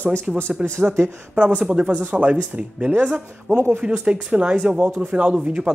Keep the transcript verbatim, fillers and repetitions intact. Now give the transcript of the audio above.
Que você precisa ter para você poder fazer sua live stream, beleza? Vamos conferir os takes finais e eu volto no final do vídeo para